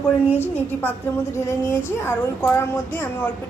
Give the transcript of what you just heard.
করে নিয়েছি, একটি পাত্রের মধ্যে ঢেলে নিয়েছি। আর ওই কড়ার মধ্যে আমি অল্প।